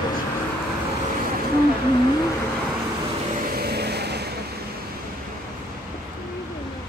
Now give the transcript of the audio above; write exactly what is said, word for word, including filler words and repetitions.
Угу.